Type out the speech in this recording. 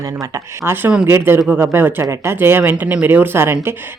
అనమాట. ఆశ్రమం గేట్ దగ్గరకు ఒక అబ్బాయి వచ్చాడట. జయ వెంటనే మీరు ఎవరు సార్ అంటే,